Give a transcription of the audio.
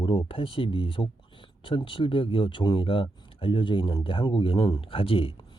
82속 1700여 종이라 알려져 있는데 한국에는 가지.